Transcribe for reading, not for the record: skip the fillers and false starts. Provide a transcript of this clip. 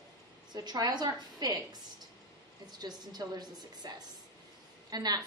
So trials aren't fixed. It's just until there's a success. And that